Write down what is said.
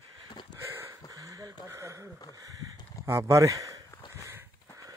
Abare.